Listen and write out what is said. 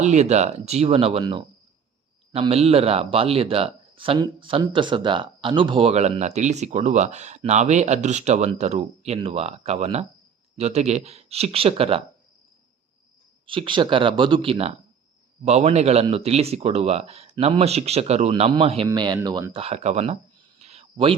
ಬಾಲ್ಯದ ಜೀವನವನ್ನು, ನಮ್ಮೆಲ್ಲರ ಬಾಲ್ಯದ ಸಂತಸದ ಅನುಭವಗಳನ್ನು ತಿಳಿಸಿಕೊಡುವ ನಾವೇ ಅದೃಷ್ಟವಂತರು ಎನ್ನುವ ಕವನ, ಜೊತೆಗೆ ಶಿಕ್ಷಕರ ಬದುಕಿನ ಬವಣೆಗಳನ್ನು ತಿಳಿಸಿಕೊಡುವ ನಮ್ಮ ಶಿಕ್ಷಕರು ನಮ್ಮ ಹೆಮ್ಮೆ ಅನ್ನುವಂತಹ ಕವನ.